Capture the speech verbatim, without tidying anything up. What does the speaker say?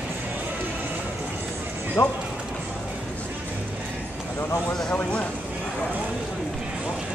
Nope. I don't know where the hell he went.